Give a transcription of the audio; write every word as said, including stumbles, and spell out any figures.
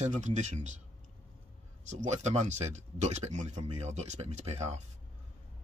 Terms and conditions. So what if the man said, don't expect money from me or don't expect me to pay half?